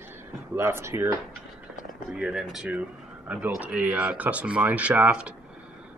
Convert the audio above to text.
Left here, we get into, I built a custom mine shaft.